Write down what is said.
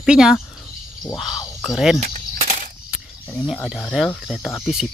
Apinya. Wow, keren. Dan ini ada rel kereta api si.